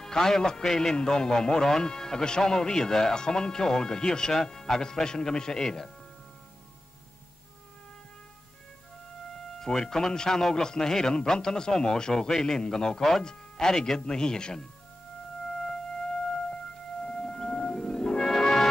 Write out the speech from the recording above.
Cathaoirleach Gael Linn Dónal Ó Móráin agus Seán Ó Riada a chum an ceol go Shaoirse agus freisin go Mise Éire. Fuair Cumann Sean-Óglach na hÉireann bronntanas ómóis ó Ghael Linn don ócáid, airgead na hoíche sin.